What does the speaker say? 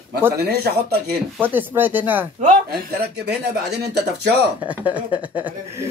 ما تخلينيش احطك هنا. Put Sprite na. انت ركب هنا بعدين انت طفشان.